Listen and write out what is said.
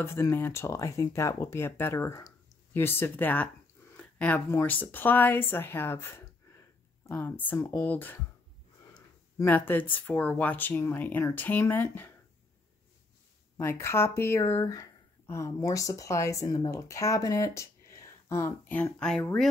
The mantle. I think that will be a better use of that. I have more supplies. I have some old methods for watching my entertainment, my copier, more supplies in the metal cabinet. And I